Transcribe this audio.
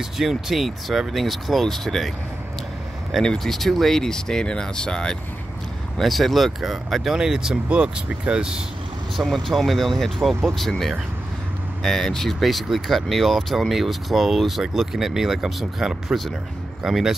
It's Juneteenth, so everything is closed today. And there was these two ladies standing outside. And I said, look, I donated some books because someone told me they only had 12 books in there. And she's basically cutting me off, telling me it was closed, like looking at me like I'm some kind of prisoner. I mean, that's